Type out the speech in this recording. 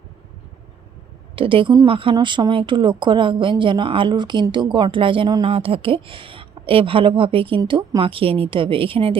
তো দেখুন, মাখানোর সময় একটু লক্ষ্য রাখবেন যেন আলুর কিন্তু গটলা যেন না থাকে, এ ভালোভাবে কিন্তু মাখিয়ে নিতে হবে। এখানে।